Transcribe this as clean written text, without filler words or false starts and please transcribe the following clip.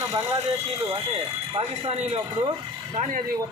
బంగ్లాదేశీలు అంటే పాకిస్తానీలు అప్పుడు, కానీ అది.